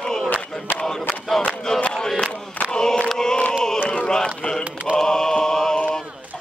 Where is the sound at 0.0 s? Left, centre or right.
Centre.